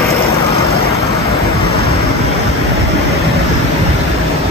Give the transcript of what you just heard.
(no speech)